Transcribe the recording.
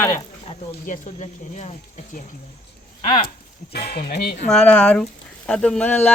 આ તો 1100 જ લખ્યા ને આ ચેકી વાળા. આ ચેકો નહીં. મારા હારું, આ તો મને.